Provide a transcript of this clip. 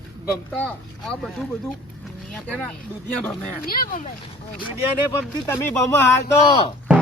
ભમતા આ બધું બધું એના દુનિયા ભમે. દુનિયાને ભમતી, તમે ભમો હાલ તો.